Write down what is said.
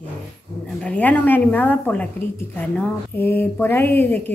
En realidad no me animaba por la crítica, ¿no? Por ahí de que